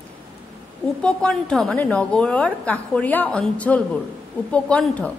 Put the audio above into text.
উপকণ্ঠ মানে নগৰৰ কাষৰীয়া অঞ্চলবোৰ, উপকণ্ঠ।